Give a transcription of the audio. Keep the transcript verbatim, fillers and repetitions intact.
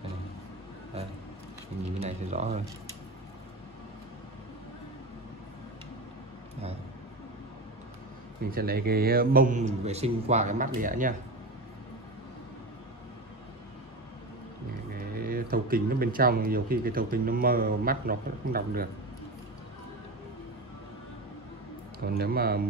Đây, mình nhìn cái này thì rõ hơn. Đấy. Mình sẽ lấy cái bông mình vệ sinh qua cái mắt đi đã nhá. Cái thấu kính nó bên trong, nhiều khi cái thấu kính nó mờ mắt nó cũng không đọc được. Còn nếu mà